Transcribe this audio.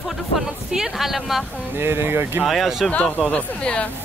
Foto von uns vieren alle machen. Nee, Digga, gib Ah ja, stimmt, doch. Müssen wir.